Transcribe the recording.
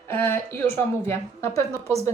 I już Wam mówię, na pewno pozbędziemy